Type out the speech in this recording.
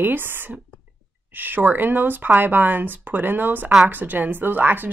Shorten those pi bonds, put in those oxygens. Those oxygens